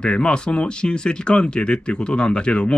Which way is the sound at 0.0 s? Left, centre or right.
Left.